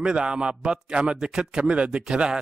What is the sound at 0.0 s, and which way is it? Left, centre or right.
A man's voice, centre.